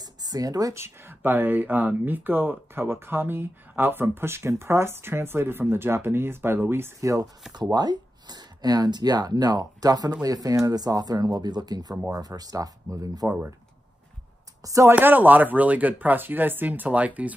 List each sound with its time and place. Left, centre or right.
0.0 s a sound: right
0.8 s speech: right
7.7 s speech: right
14.6 s speech: right
14.9 s speech: right